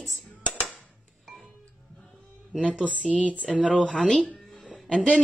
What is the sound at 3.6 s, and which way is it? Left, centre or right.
Speech, right.